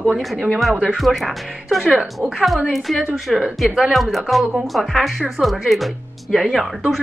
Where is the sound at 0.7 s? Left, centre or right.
Right.